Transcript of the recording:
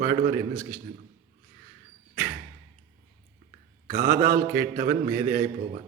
பாடுவார் என்.எஸ். கிருஷ்ணன். காதால் கேட்டவன் மேதையாய் போவான்.